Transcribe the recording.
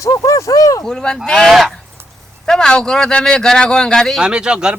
છોકરો છું. ફૂલવંતી, તમે આવું કરો તમે ઘરા ગોળ ગાડી. અમે જો ઘર.